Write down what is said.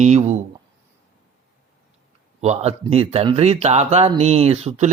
నీవు, నీ తండ్రి తాత నీ సుతులే.